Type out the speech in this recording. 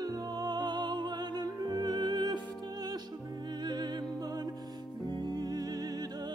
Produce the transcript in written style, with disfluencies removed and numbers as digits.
Blauen Lüfte schwimmen wieder.